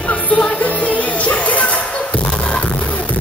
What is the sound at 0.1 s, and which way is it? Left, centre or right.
Music, left.